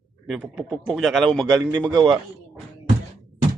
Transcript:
Pinupukpuk-pukpuk niya, kala mo magaling din magawa.